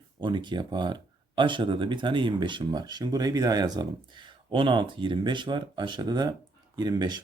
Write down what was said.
12 yapar. Aşağıda da bir tane 25'im var. Şimdi burayı bir daha yazalım. 16, 25 var. Aşağıda da 25.